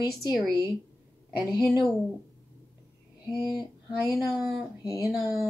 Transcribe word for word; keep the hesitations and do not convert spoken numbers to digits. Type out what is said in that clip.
Siri and Hina, Haina, Haina.